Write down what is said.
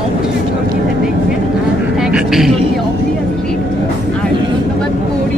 অবশ্যই চরকিতে দেখবেন। আর thanks to Chorki obviously. আর ধন্যবাদ। পরি।